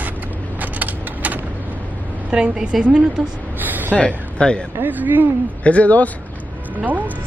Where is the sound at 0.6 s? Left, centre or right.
Right.